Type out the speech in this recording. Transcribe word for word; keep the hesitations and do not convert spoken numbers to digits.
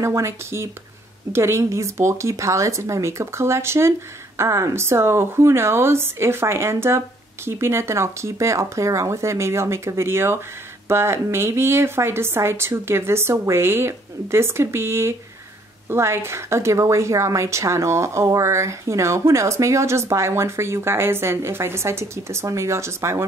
I want to keep getting these bulky palettes in my makeup collection. Um, so who knows, if I end up keeping it, then I'll keep it. I'll play around with it. Maybe I'll make a video. But maybe if I decide to give this away, this could be like a giveaway here on my channel, or, you know, who knows, maybe I'll just buy one for you guys, and if I decide to keep this one, maybe I'll just buy one.